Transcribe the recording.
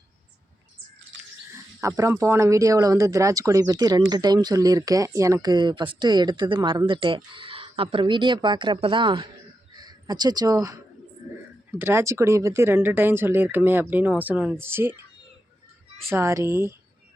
அப்புறம் போன வீடியோவில் வந்து திராட்சை கொடி பற்றி 2 டைம் சொல்லியிருக்கேன். எனக்கு ஃபஸ்ட்டு எடுத்தது மறந்துட்டேன். அப்புறம் வீடியோ பார்க்குறப்ப தான் அச்சச்சோ திராட்சை கொடியை பற்றி 2 டைம் சொல்லியிருக்குமே அப்படின்னு யோசனை வந்துச்சு. சாரி.